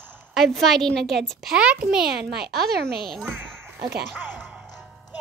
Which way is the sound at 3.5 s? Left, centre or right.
Right.